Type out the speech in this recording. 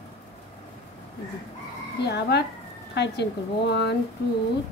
দিয়ে আবার 5 চেন করবো, 1 2।